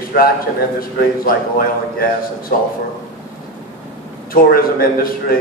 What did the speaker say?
Extraction industries like oil and gas and sulfur, tourism industry.